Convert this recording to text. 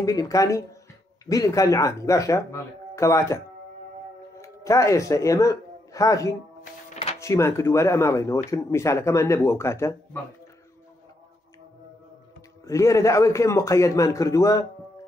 بالإمكان العام. باشە کەواتە تا ئێستا ئێمە هاتین چیمان کرد؟ دووبارە ئەماڵێنەوە چون میسالەکەمان نەبوو ئەو کاتە. لێرەدا ئەوەی کە مقەیەدمان کردووە.